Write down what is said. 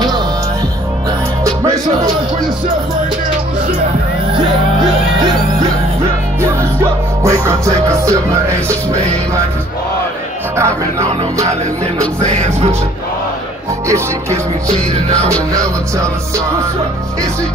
Make some noise for yourself right now. What's up? Yeah. Let's go. Wake up, take a sip of Ace of Spades like it's water. I've been on the island in them Zans with your daughter. If she gives me cheating, I will never tell her sorry. If she